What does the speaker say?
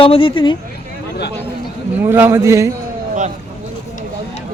मध्ये येते नाही, मुरामध्ये आहे.